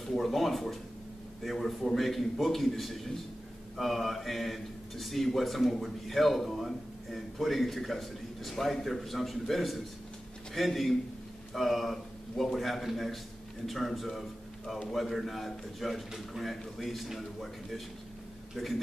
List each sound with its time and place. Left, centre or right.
0.0 s a man's voice: centre